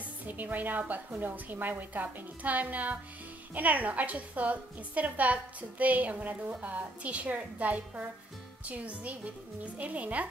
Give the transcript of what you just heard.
Sleeping right now, but who knows, he might wake up anytime now. And I don't know, I just thought instead of that, today I'm gonna do a t-shirt diaper Tuesday with Miss Elena.